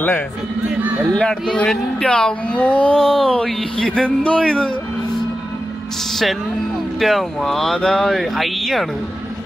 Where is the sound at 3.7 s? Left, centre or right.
Centre.